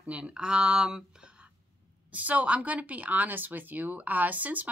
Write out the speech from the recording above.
So I'm going to be honest with you. Since my